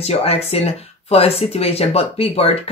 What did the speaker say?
You're asking for a situation, but people are